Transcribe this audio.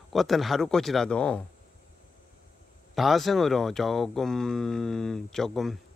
꽃은 하루꽃이라도 다성으로 조금 조금.